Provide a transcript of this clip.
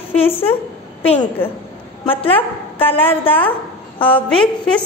Fish pink, मतलब colour the big fish.